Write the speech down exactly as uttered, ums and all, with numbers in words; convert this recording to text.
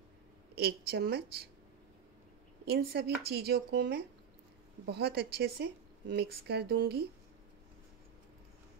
एक चम्मच। इन सभी चीज़ों को मैं बहुत अच्छे से मिक्स कर दूंगी।